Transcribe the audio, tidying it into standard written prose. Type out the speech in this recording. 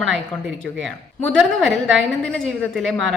ആയിക്കൊണ്ടിരിക്കുകയാണ്. മുതിർന്നവരിൽ ദൈനംദിന ജീവിതത്തിലെ